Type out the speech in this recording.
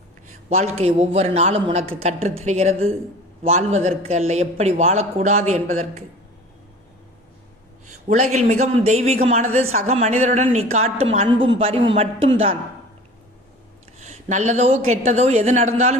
வாழ்க்கை ஒவ்வொரு நாளும் உனக்கு கற்றுத்தருகிறது, வாழ்வதற்கு அல்ல, எப்படி வாழக்கூடாது என்பதற்கு. உலகில் மிகவும் தெய்வீகமானது சக மனிதருடன் நீ காட்டும் அன்பும் பரிவும் மட்டும்தான். நல்லதோ கெட்டதோ எது நடந்தாலும்.